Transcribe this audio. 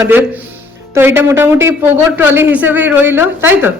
তো এটা মোটামুটি পোগোর ট্রলি হিসেবেই রইলো, তাই তো?